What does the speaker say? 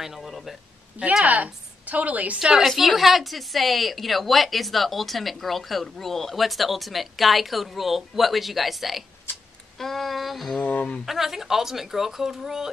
A little bit at times. Totally. So if you had to say, you know, what is the ultimate girl code rule? What's the ultimate guy code rule? What would you guys say? I don't know. I think ultimate girl code rule